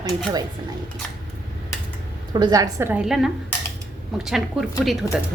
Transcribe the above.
पण ठेवायचं नाही. थोडं जाडसर राहिलं ना मग छान कुरकुरीत होतात.